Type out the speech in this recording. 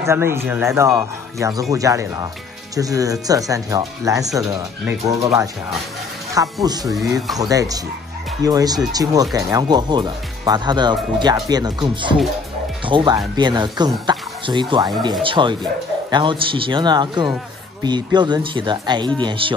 咱们已经来到养殖户家里了啊，就是这三条蓝色的美国恶霸犬啊，它不属于口袋体，因为是经过改良过后的，把它的骨架变得更粗，头板变得更大，嘴短一点，翘一点，然后体型呢更比标准体的矮一点，小。